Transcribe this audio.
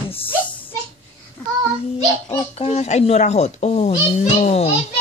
Yeah. Oh gosh, I know that hot. Oh no.